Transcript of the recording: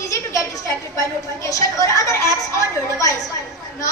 Easy to get distracted by notification or other apps on your device.